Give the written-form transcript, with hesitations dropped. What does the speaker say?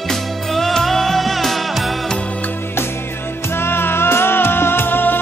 Oya ha'u-nia taun.